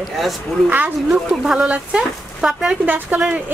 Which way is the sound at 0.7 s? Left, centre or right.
Right.